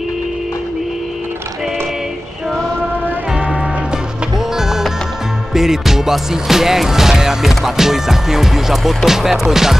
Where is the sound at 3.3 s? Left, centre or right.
Right.